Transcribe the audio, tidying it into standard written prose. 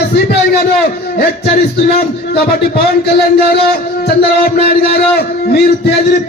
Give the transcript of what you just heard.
CPI గాను హెచ్చరిస్తున్నాం. కాబట్టి పవన్ కళ్యాణ్ గారు, చంద్రబాబు నాయుడు గారు, మీరు తేదీని.